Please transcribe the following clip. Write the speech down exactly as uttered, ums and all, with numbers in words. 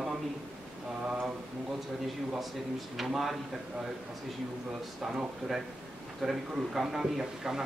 Mongolci hodne žijú vlastne tým, že sú nomádi, tak vlastne žijú v stanoch, ktoré, ktoré vykurujú kamnami a tie kamna.